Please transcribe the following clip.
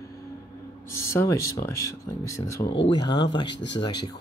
Savage Smash. I think we've seen this one. Oh, we have actually. This is actually